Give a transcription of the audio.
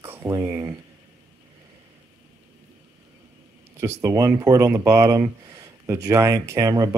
Clean. Just the one port on the bottom, the giant camera